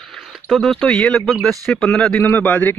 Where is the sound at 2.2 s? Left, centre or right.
Left.